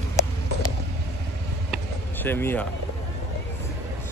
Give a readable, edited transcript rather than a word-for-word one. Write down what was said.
ჩემია.